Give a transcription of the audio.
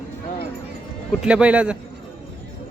कुठल्या बैलाचं?